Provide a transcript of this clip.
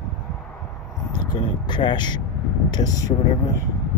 Like a crash test or whatever.